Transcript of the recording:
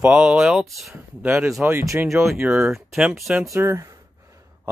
For all else, that is how you change out your temp sensor.